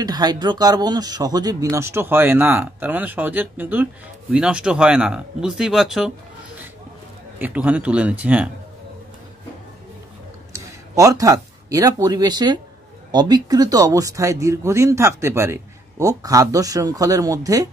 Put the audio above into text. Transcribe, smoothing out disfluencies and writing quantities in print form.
Hydrocarbon সহজে বিনষ্ট হয় না, তার মানে সহজে কিন্তু বিনষ্ট হয় না, বুঝতেই পারছো। একটুখানি তুলে নিচ্ছি, হ্যাঁ। অর্থাৎ এরা পরিবেশে অবিকৃত অবস্থায় দীর্ঘদিন থাকতে পারে ও খাদ্য শৃঙ্খলের মধ্যে।